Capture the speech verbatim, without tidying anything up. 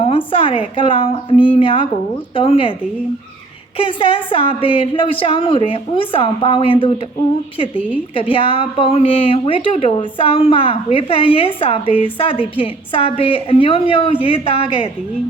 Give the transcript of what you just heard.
စတဲ့ကလောင်အမည်များကိုသုံးခဲ့သည်။ခေတ်ဆန်းစာပေလှုပ်ရှားမှုတွင်ဦးဆောင်ပါဝင်သူတဦးဖြစ်သည်။ကဗျာပုံပြင်ဝတ္ထုတိုဆောင်းပါးဝေဖန်ရေးစာပေစသည်ဖြင့်စာပေအမျိုးမျိုးရေးသားခဲ့သည်။